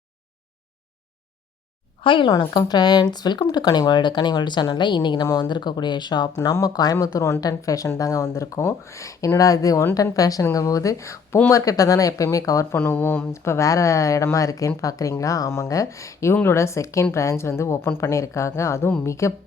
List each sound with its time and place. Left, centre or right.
2.3 s speech: left
12.7 s a woman's voice: left
16.3 s a woman's voice: left